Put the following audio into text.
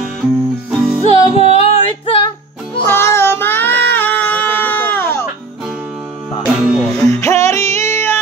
Soboita. Molo mau. Hari.